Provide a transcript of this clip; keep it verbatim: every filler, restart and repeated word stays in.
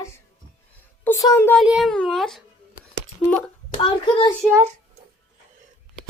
Bu sandalyem var. Ma- Arkadaşlar.